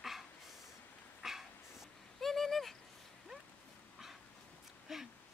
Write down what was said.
Nih, nih, nih.